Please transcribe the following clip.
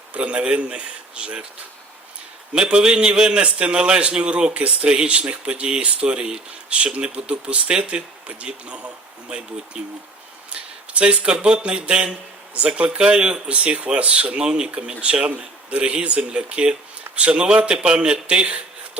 Про невинних жертв. Ми повинні винести належні уроки з трагічних подій історії, щоб не допустити подібного у майбутньому. В цей скорботний день закликаю усіх вас, шановні кам'янчани, дорогі земляки, вшанувати пам'ять тих, хто